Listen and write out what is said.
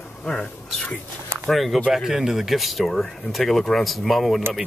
All right, sweet. We're going to go back into the gift store and take a look around since Mama wouldn't let me.